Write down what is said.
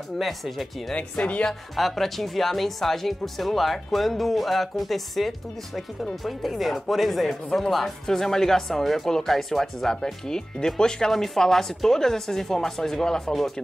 Message aqui, né? Que seria para te enviar mensagem por celular quando acontecer tudo isso daqui que eu não tô entendendo. Por exemplo, vamos lá. Fazer uma ligação, eu ia colocar esse WhatsApp aqui e depois que ela me falasse todas essas informações, igual ela falou aqui.